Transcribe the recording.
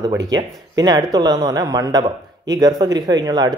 അത് പഠിക്കുക. പിന്നെ അടുത്തുള്ളതെന്ന് പറഞ്ഞാൽ മണ്ഡപം. ഈ ഗർഭഗൃഹം കഴിഞ്ഞുള്ള.